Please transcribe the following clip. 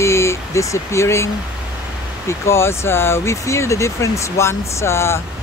Disappearing because we feel the difference once.